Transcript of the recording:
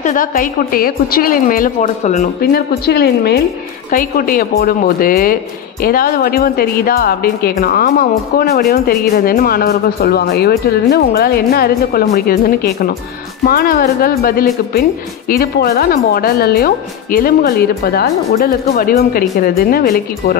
அடுத்ததாக கைக்குட்டையை குச்சிகளின் மேலே போட சொல்லணும். பின்னர் குச்சிகளின் மேல் கைக்குட்டையை போடும்போது ஏதாவது வடிவம் தெரியுதா அப்படின்னு கேட்கணும். ஆமாம், முக்கோண வடிவம் தெரிகிறதுன்னு மாணவர்கள் சொல்லுவாங்க. இவற்றிலிருந்து உங்களால் என்ன அறிந்து கொள்ள முடிகிறதுன்னு கேட்கணும். மாணவர்கள் பதிலுக்கு பின் இது போல தான் நம்ம உடல்லையும் எலும்புகள் இருப்பதால் உடலுக்கு வடிவம் கிடைக்கிறதுன்னு விளக்கி கூறணும்.